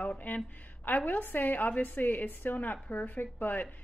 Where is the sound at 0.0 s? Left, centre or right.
Left.